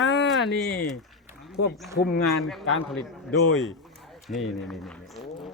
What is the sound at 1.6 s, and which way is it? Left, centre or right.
Speech, left.